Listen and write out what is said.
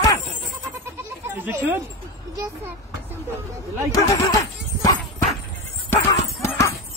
Is it good? Just some You like it?